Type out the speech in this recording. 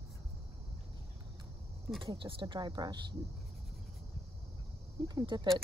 You take just a dry brush and you can dip it.